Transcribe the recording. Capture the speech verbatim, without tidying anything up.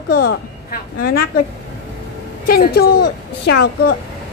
个，好，嗯，那个珍珠小个。